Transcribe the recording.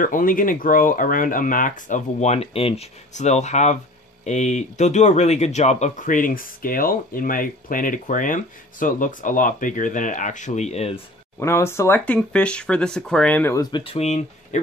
They're only going to grow around a max of 1 inch, so they'll do a really good job of creating scale in my planted aquarium, so it looks a lot bigger than it actually is. When I was selecting fish for this aquarium, it